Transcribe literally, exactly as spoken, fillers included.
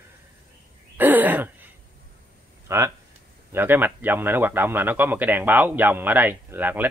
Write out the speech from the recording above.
Đó. Rồi cái mạch dòng này nó hoạt động là nó có một cái đèn báo dòng ở đây là con led.